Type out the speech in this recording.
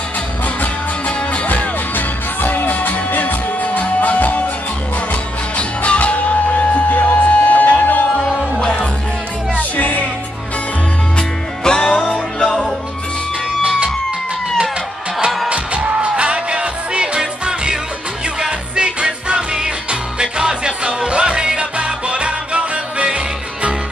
Around and sink into another world that's filled with guilt and overwhelming shame. Boatloads of shame. I got secrets from you, you got secrets from me, because you're so worried about what I'm gonna think.